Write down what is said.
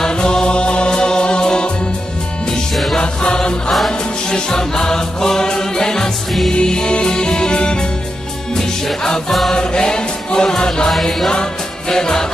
שלום. מי שלחם עד ששמע קול מנצחים, מי שעבר את כל הלילה וראה.